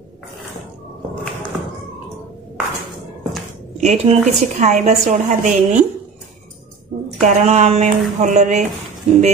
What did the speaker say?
ଏଇଠି ମୁଁ କିଛି ଖାଇବା ସୋଢ଼ା ଦେଇନି, କାରଣ ଆମେ ଭଲରେ।